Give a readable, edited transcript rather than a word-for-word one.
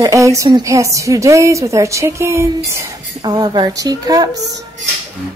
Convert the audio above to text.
Our eggs from the past 2 days with our chickens, all of our teacups.